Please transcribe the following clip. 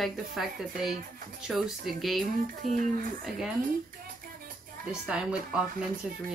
Like the fact that they chose the game theme again, this time with augmented